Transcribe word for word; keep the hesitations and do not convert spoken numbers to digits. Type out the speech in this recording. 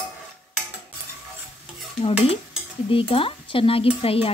ನೋಡಿ, ಇದೀಗ ಚೆನ್ನಾಗಿ ಫ್ರೈ.